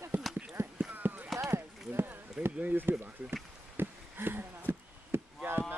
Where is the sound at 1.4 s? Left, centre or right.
Right.